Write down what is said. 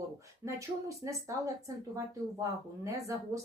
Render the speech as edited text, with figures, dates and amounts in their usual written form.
На чомусь не стали акцентувати увагу, не загострили.